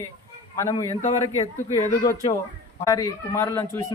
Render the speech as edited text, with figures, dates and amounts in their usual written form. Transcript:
మనము ఎంతవరకు ఎత్తుకు ఎదుగొచ్చో వారి కుమారులను చూసి.